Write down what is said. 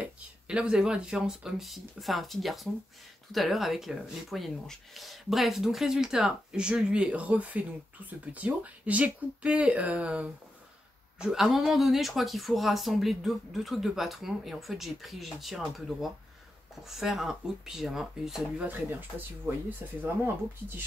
Et là, vous allez voir la différence homme-fille, enfin fille-garçon, tout à l'heure avec les poignées de manche. Bref, donc résultat, je lui ai refait donc tout ce petit haut. J'ai coupé... À un moment donné, je crois qu'il faut rassembler deux trucs de patron. Et en fait, j'ai tiré un peu droit pour faire un haut de pyjama. Et ça lui va très bien. Je sais pas si vous voyez, ça fait vraiment un beau petit t-shirt.